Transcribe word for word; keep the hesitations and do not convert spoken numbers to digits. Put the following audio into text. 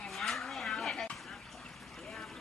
อย่างนั้นไม่เอา